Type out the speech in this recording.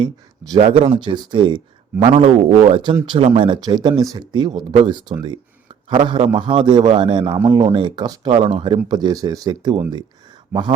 జాగరణ చేస్తే మనలో ఓ అచంచలమైన చైతన్య శక్తి ఉద్భవిస్తుంది. హరహర మహాదేవ అనే నామంలోనే కష్టాలను హరింపజేసే శక్తి ఉంది.